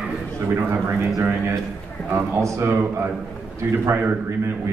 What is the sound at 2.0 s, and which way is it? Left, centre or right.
Speech, right.